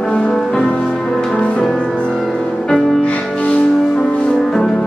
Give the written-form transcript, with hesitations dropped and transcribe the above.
(no speech)